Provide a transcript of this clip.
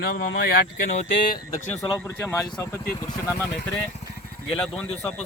धन्यवाद मामा. या ठिकाणी होते दक्षिण सोलापूरचे माजी सभापती गुरुसिद्धांना म्हेत्रे. गेल्या 2 दिवसापासून.